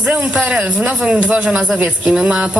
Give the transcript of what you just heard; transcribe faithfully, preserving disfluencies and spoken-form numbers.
Muzeum P R L w Nowym Dworze Mazowieckim ma